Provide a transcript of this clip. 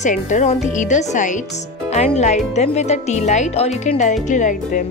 Center on the either sides and light them with a tea light, or you can directly light them.